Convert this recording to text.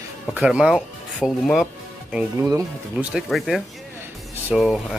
I'll cut them out, fold them up, and glue them with the glue stick right there. So I